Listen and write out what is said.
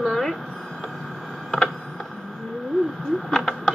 No.